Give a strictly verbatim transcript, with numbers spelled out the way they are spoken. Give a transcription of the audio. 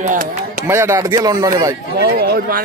मजा डांट दिया लौंडों ने भाई। बहुत।